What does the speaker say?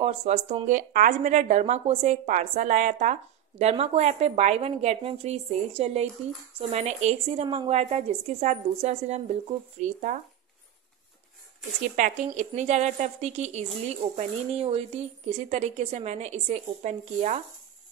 और स्वस्थ होंगे। आज मेरा डर्माको से एक पार्सल आया था। डर्माको ऐप पे buy one get one free sale चल रही थी, सो मैंने एक सीरम मंगवाया था जिसके साथ दूसरा सीरम बिल्कुल फ्री था। इसकी पैकिंग इतनी ज़्यादा टफ थी कि ईजिली ओपन ही नहीं हो रही थी। किसी तरीके से मैंने इसे ओपन किया।